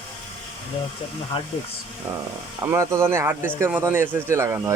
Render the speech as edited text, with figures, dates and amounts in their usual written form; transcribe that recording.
এটা হচ্ছে আপনার হার্ড ডিস্ক। আমরা তো জানি হার্ড ডিস্কের মতন এসএসডি লাগানো হয়।